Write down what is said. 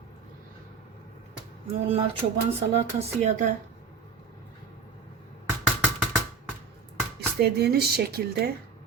Normal çoban salatası ya da istediğiniz şekilde.